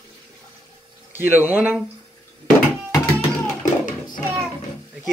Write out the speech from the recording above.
Ki lou mo nang?